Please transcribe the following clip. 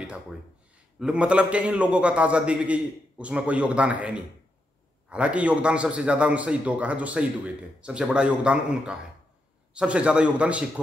था कोई, मतलब कि इन लोगों का तो आज़ादी की उसमें कोई योगदान है नहीं। हालांकि योगदान सबसे ज़्यादा उन शहीदों का है जो शहीद हुए थे, सबसे बड़ा योगदान उनका है, सबसे ज़्यादा योगदान सिखों।